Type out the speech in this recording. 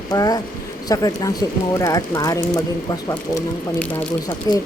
Sakit ng sikmura at maaring maging cause pa po ng panibagong sakit.